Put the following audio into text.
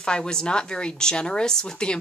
I was not very generous with the